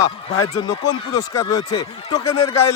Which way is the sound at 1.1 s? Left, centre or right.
Left.